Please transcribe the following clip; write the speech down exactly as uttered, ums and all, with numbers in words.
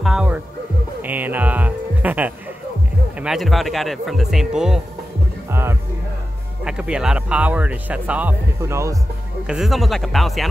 Power. And uh, imagine if I would have got it from the same bull. Uh, that could be a lot of power and it shuts off. Who knows? Because this is almost like a bouncy. I